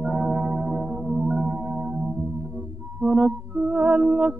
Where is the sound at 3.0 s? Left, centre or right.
Centre.